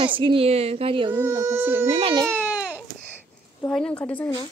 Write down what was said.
थासिगोन इयो गारियावनो उन्दुलांखासिगोन ना मानो दहायनो ओंखारदो जोङो ना।